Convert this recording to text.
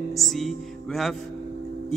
C, we have.